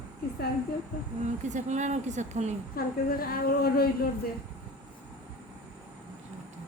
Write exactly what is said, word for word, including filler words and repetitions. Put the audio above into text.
Kisak. Kisak na kisak thani. কালকে যে রইল দে।